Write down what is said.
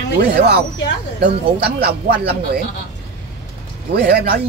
Quý hiểu không? Đừng phụ tấm lòng của anh Lâm Nguyễn. Quý hiểu em nói.